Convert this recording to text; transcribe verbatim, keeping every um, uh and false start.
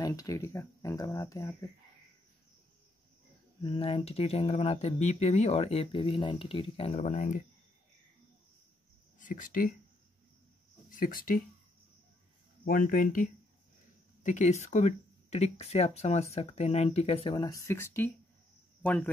Ninety degree का angle बनाते हैं, यहाँ पे ninety degree angle बनाते हैं, बी पे भी और ए पे भी नाइन्टी डिग्री का एंगल बनाएंगे। Sixty sixty one twenty. देखिए इसको भी ट्रिक से आप समझ सकते हैं नाइन्टी कैसे बना, sixty one twenty.